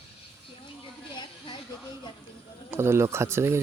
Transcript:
কত লোক খাচ্ছে দেখেছ?